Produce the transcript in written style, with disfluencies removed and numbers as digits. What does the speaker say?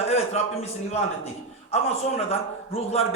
Evet Rabbimizin iman ettik. Ama sonradan ruhlar